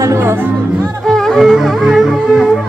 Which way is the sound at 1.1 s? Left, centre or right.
Centre.